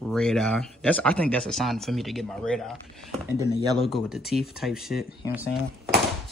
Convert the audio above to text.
Red eye. I think that's a sign for me to get my red eye. And then the yellow go with the teeth type shit. You know what I'm saying?